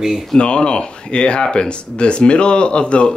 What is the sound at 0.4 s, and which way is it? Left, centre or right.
Speech, left.